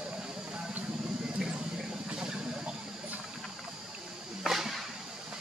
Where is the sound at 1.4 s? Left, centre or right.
Centre.